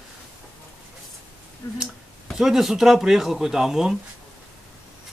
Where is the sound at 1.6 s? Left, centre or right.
Left.